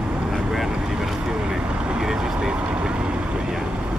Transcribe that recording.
La guerra di liberazione e di resistenza di quegli anni.